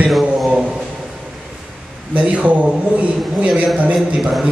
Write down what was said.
Pero me dijo muy, muy abiertamente, y para mí